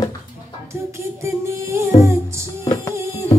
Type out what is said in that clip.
तू कितनी अच्छी।